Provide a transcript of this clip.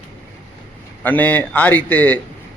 અને આ રીતે.